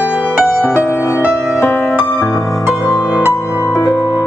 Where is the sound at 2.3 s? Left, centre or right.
Left.